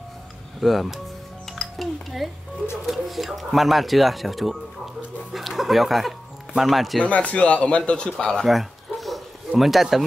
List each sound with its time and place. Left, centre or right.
0.6 s speech: centre
1.5 s music: centre
2.9 s speech: centre
7.1 s a man's voice: left
8.5 s a sound: centre